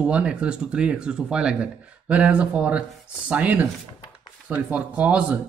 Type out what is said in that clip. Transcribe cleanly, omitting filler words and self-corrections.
1, x raised to 3, x raised to 5, like that. Whereas for sine, sorry, for cos.